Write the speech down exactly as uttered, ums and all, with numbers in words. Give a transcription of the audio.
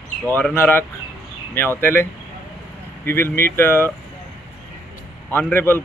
गव्हर्नराक मेवतले. We will meet honourable.